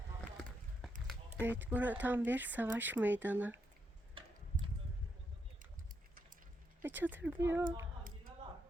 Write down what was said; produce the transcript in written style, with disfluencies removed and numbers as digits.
Evet, burası tam bir savaş meydanı. Ve çatırdıyor.